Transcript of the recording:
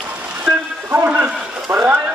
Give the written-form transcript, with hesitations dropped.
Tim Goossens, Brian.